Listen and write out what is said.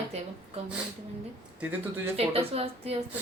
ते कम्युनिटी म्हणजे तिथे तू तुझे फोटो स्टेटस वरती असतं.